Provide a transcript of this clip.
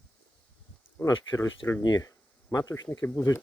У нас через 3 дні маточники будуть.